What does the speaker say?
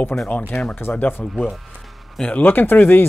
Open it on camera because I definitely will. Yeah, looking through these,